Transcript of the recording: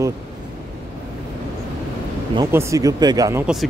Não conseguiu pegar, não conseguiu.